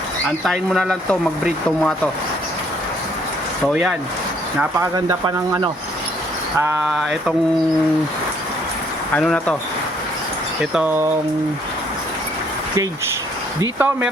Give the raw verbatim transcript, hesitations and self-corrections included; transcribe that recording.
Antayin mo na lang to, mag-breed tong mga to. So yan, napakaganda pa ng ano, ah, itong ano na to, itong cage. Dito meron.